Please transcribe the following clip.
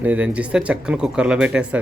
నేను దంచిస్తే చక్కని కుక్కర్లో పెట్టేస్తుంది.